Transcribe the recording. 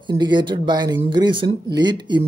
Indicated by an increase in lead.